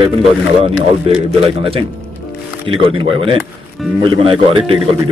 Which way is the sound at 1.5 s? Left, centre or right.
Right.